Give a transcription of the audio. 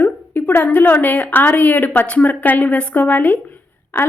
ఇప్పుడు అందులోనే 6-7 పచ్చిమిరపకాయలని వేసుకోవాలి.